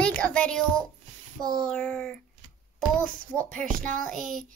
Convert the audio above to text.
Make a video for both what personality.